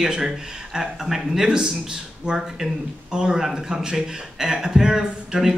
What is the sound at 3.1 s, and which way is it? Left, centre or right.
Speech, centre.